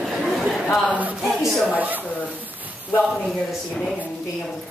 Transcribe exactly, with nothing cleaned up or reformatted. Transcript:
Um, thank you so much for welcoming me here this evening and being able to